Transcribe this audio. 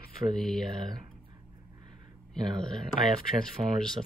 For the you know, the IF Transformers and stuff.